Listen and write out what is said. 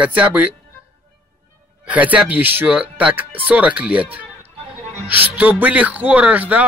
Хотя б еще так 40 лет, чтобы легко рождал.